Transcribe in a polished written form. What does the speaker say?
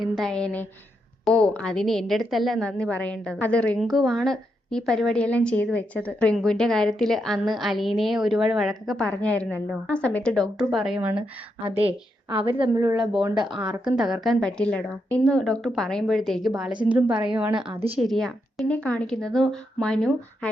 എന്തായേനെ? ഓ, അതിന് എൻ്റെ അടുത്തല്ല നന്ദി പറയേണ്ടത്, അത് റിങ്കുവാണ് ഈ പരിപാടിയെല്ലാം ചെയ്തു വെച്ചത്. റിങ്കുവിന്റെ കാര്യത്തിൽ അന്ന് അലീനയെ ഒരുപാട് വഴക്കൊക്കെ പറഞ്ഞായിരുന്നല്ലോ. ആ സമയത്ത് ഡോക്ടർ പറയുവാണ്, അതെ, അവർ തമ്മിലുള്ള ബോണ്ട് ആർക്കും തകർക്കാൻ പറ്റില്ലടോ എന്ന് ഡോക്ടർ പറയുമ്പോഴത്തേക്ക് ബാലചന്ദ്രൻ പറയുവാണ്, അത് ശരിയാ. പിന്നെ കാണിക്കുന്നത് മനു.